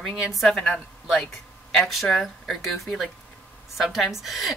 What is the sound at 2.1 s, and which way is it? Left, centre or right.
A woman's voice, centre.